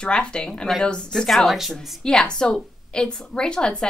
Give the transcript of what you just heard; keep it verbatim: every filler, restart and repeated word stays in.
drafting. I mean, Right. those Good scouts. Selections. Yeah, so it's Rachel had said.